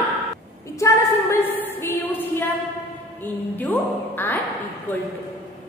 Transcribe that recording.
Which are the symbols we use here? Into and equal to.